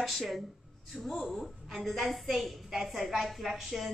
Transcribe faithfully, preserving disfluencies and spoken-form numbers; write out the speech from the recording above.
Direction to move and then save. That's the right direction.